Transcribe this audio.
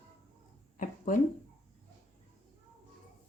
Apple.